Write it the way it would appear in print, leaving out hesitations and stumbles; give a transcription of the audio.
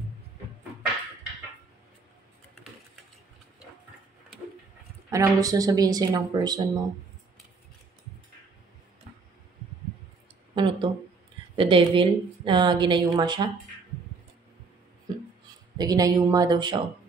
Anong gusto sabihin sa'yo ng person mo? Ano to? The Devil? Na ginayuma siya? Na ginayuma daw siya, oh.